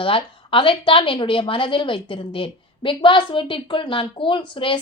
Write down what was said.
அதைத்தான் என்னுடைய மனதில் வைத்திருந்தேன். பிக்பாஸ் வீட்டிற்குள் நான் கூல் சுரேஷ்.